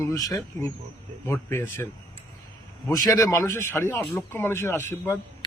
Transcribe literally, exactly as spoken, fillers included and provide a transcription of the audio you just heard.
সাহেব তিনি ভোট পেয়েছেন। বসিরহাটের মানুষের সাড়ে আট লক্ষ মানুষের আশীর্বাদ।